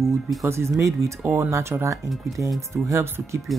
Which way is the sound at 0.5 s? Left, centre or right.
Right.